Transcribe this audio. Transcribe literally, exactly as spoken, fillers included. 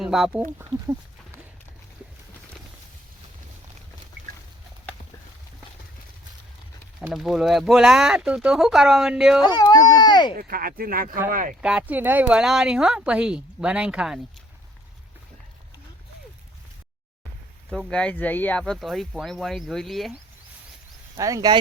બાપુ. અને બોલો, એ ભોલા, તું તો શું કરવા માંડ્યો? એ કાચી ના ખવાય. કાચી નહીં, બનાવવાની હો, પછી બનાવીને ખાવાની. તો ગાઈસ, જઈએ આપણે તો પોણી પોણી જોઈ લઈએ. અને ગાઈસ.